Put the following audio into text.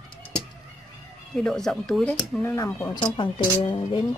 Cái độ rộng túi đấy nó nằm khoảng trong khoảng từ đến.